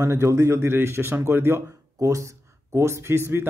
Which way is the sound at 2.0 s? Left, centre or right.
Right.